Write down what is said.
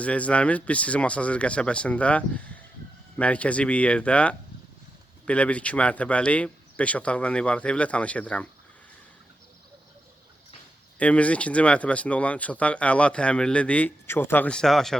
İzləyicilərimiz, biz sizi Masazır qəsəbəsində mərkəzi bir yerdə belə bir iki mərtəbəli 5 otaqdan ibarət evlə tanış edirəm. Evimizin ikinci mərtəbəsində olan 3 otaq əla təmirlidir. 2 otaq isə aşağı.